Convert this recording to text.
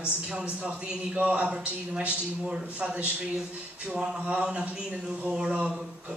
Agus an ceann is tábhachtaí, ní gá abairtí nó aistí mór fada a scríobh, fiú amháin má tá ann ach líne nó dhó a rá.